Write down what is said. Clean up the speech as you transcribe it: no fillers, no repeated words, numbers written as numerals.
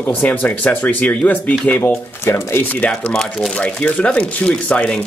Samsung accessories here, USB cable, got an AC adapter module right here, so nothing too exciting.